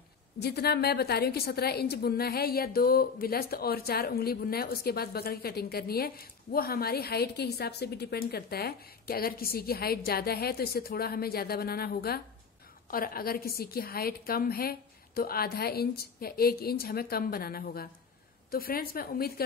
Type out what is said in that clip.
जितना मैं बता रही हूँ कि 17 इंच बुनना है या 2 विलस्त और 4 उंगली बुनना है, उसके बाद बगल की कटिंग करनी है, वो हमारी हाइट के हिसाब से भी डिपेंड करता है कि अगर किसी की हाइट ज़्यादा है तो इससे थोड़ा हमें ज़्यादा बनाना होगा, और अगर किसी की हाइट कम है तो आधा इंच या 1 इंच हमें कम बनाना होगा। तो फ्रेंड्स, मैं उम्मीद